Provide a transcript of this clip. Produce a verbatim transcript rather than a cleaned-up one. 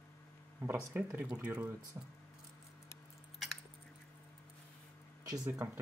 Браслет регулируется. Часы